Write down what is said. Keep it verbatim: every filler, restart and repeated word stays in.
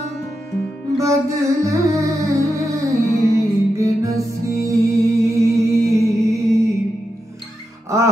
बदलेंगे नसीब।